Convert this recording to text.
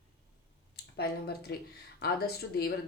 ಪೈಲ್ number 3, ಆದಷ್ಟು ದೇವರ.